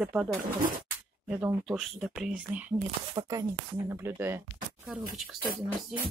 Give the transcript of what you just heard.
Для подарков. Я думаю, тоже сюда привезли. Нет, пока нет, не наблюдаю. Коробочка 199.